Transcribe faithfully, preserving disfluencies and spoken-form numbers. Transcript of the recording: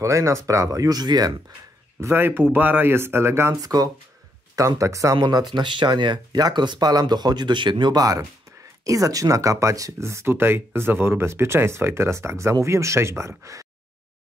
Kolejna sprawa, już wiem. dwa i pół bara jest elegancko. Tam tak samo nad, na ścianie. Jak rozpalam, dochodzi do siedmiu bar. I zaczyna kapać z tutaj z zaworu bezpieczeństwa. I teraz tak, zamówiłem sześć bar.